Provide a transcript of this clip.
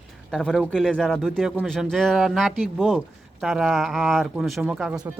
তারপরে উকিলে যারা দ্বিতীয় কমিশন যারা না টিকবো তারা আর কোনো সময় কাগজপত্র।